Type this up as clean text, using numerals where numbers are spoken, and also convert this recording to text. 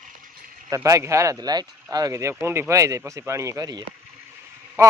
તો ભાઈ હારા લાઈટ આવે કે કુંડી ભરાઈ જાય પછી પાણી કરીએ.